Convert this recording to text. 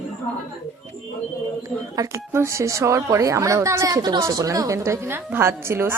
আর কীর্তন শেষ হওয়ার পরে আমরা হচ্ছে খেতে বসে পড়লাম। এখানটায় ভাত ছিল।